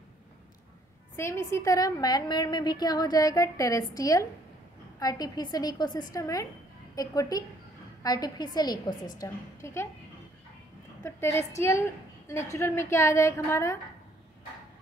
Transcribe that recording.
Same इसी तरह man made में भी क्या हो जाएगा, terrestrial artificial ecosystem and aquatic artificial ecosystem, ठीक है। तो टेरेस्ट्रियल नेचुरल में क्या आ जाएगा हमारा?